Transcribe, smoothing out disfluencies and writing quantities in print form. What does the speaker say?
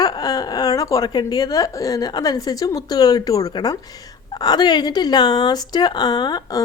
ആണ് കുറയ്ക്കേണ്ടത് അതനുസരിച്ച് മുത്തുകൾ ഇട്ട് കൊടുക്കണം. അത് കഴിഞ്ഞിട്ട് ലാസ്റ്റ് ആ